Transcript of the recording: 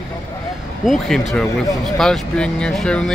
Walking tour Wintham's Palace being shown.